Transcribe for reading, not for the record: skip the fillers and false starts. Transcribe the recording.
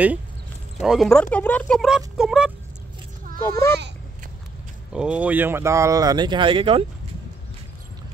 អូយកុំរត់កុំរត់កុំរត់កុំរត់កុំរត់អូយើងមកដល់អានេះគេហៅគេកូន?